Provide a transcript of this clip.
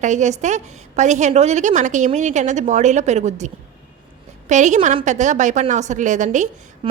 Try చేస్తే 15 రోజులకి మనకి ఇమ్యూనిటీ అనేది బాడీలో పెరుగుద్ది. పెరిగి మనం పెద్దగా భయపడిన అవసరం లేదండి.